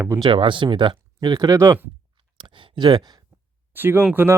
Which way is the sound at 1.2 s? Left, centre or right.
Right.